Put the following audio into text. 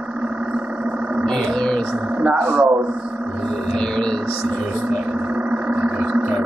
Oh, there is. Not road. There it is.